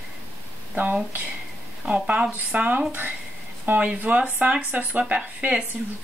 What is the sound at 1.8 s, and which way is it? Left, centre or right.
Speech, right.